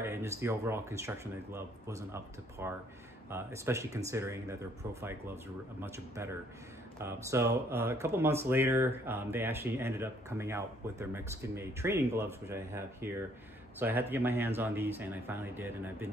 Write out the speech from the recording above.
And just the overall construction of the glove wasn't up to par, especially considering that their Profight gloves were much better. So a couple months later, they actually ended up coming out with their Mexican-made training gloves, which I have here. So I had to get my hands on these, and I finally did, and I've been